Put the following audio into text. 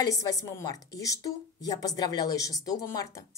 С 8 марта. И что? Я поздравляла и 6 марта.